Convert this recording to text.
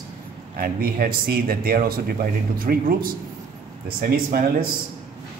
And we had seen that they are also divided into three groups: the semispinalis,